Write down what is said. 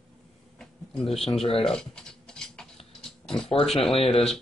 It loosens right up. Unfortunately, it is